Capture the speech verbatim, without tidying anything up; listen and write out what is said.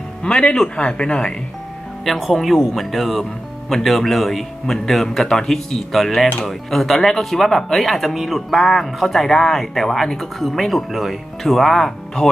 ไม่ได้หลุดหายไปไหน ยังคงอยู่เหมือนเดิม เหมือนเดิมเลย เหมือนเดิมกับตอนที่ขี่ตอนแรกเลย เออ ตอนแรกก็คิดว่าแบบ เอ้ย อาจจะมีหลุดบ้าง เข้าใจได้ แต่ว่าอันนี้ก็คือไม่หลุดเลย ถือว่าทน